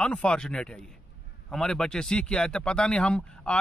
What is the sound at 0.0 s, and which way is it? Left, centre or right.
Speech, centre.